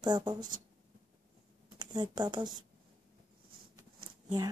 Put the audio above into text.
Bubbles. You like bubbles? Yeah.